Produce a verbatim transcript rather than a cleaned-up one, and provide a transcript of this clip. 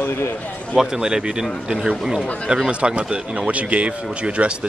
Walked in late, A B, didn't didn't hear. I mean, everyone's talking about the you know what you gave, what you addressed the